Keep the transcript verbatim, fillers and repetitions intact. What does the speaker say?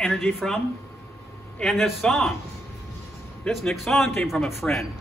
Energy from. And this song. This next song came from a friend.